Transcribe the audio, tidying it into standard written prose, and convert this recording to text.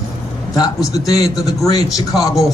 That was the date that the great Chicago